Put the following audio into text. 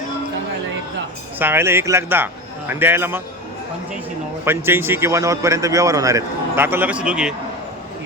सांगायला एकदा. सांगायला 1,10,000 आणि द्यायला मग? 85, 90. 85 किंवा 90 पर्यंत व्यवहार होणार आहेत. दाताला कशी दोघी?